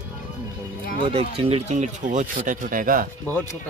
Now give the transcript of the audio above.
वो देख चिंगड़ चिंगड़ बहुत छोटा छोटा है का? बहुत छोटा।